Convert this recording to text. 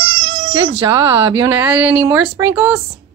Good job. You want to add any more sprinkles?